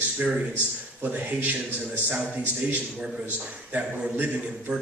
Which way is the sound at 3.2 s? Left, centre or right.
Right.